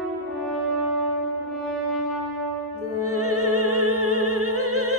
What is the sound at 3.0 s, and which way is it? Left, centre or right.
Opera, right.